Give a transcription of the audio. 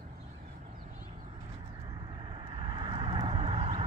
(no speech)